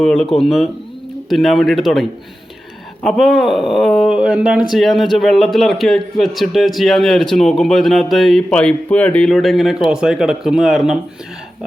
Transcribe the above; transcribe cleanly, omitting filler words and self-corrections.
കൊന്ന് തിന്നാൻ വേണ്ടിയിട്ട് തുടങ്ങി. അപ്പോൾ എന്താണ് ചെയ്യാന്ന് വെച്ചാൽ വെള്ളത്തിലിറക്കി വെച്ചിട്ട് ചെയ്യാമെന്ന് വിചാരിച്ച് നോക്കുമ്പോൾ ഇതിനകത്ത് ഈ പൈപ്പ് അടിയിലൂടെ ഇങ്ങനെ ക്രോസായി കിടക്കുന്ന കാരണം.